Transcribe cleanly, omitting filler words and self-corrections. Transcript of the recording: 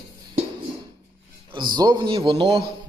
Ззовні воно.